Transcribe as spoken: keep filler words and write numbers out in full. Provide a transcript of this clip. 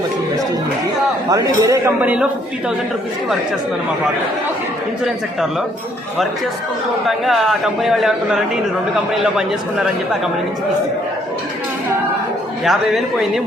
వచ్చింది వెస్టీజ్ నుంచి. ఆల్రెడీ వేరే కంపెనీలో ఫిఫ్టీ థౌసండ్ రూపీస్కి వర్క్ చేస్తున్నాను మా ఫాదర్ ఇన్సూరెన్స్ సెక్టార్లో వర్క్ చేసుకుంటూ ఉండగా ఆ కంపెనీ వాళ్ళు ఏమనుకున్నారంటే, ఈయన రెండు కంపెనీల్లో పనిచేసుకున్నారని చెప్పి ఆ కంపెనీ నుంచి తీసేశారు. యాభై వేలు పోయింది.